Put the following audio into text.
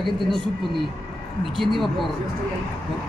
Gente no supo ni quién iba por.